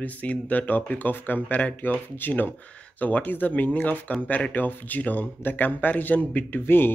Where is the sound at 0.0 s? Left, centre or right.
Left.